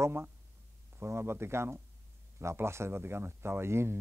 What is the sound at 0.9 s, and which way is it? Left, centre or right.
Speech, right.